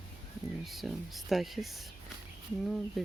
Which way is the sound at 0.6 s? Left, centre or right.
Centre.